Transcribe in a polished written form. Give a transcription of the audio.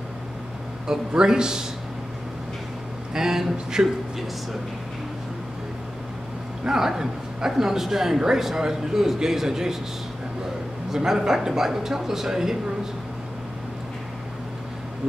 Of grace and truth. Yes, sir. Now, I can understand grace. All I have to do is gaze at Jesus. Right. As a matter of fact, the Bible tells us that in Hebrews.